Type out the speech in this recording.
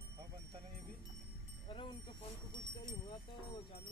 हाँ, बनता नहीं अभी। अरे उनके फोन को कुछ तो हुआ तो चालू।